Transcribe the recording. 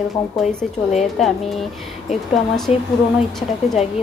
এরকম করে এসে চলে যেতে। আমি একটু আমার সেই পুরনো ইচ্ছাটাকে জাগিয়ে।